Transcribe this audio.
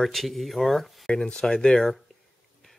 right inside there.